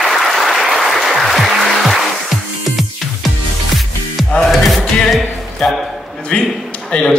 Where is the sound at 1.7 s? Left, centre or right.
Centre.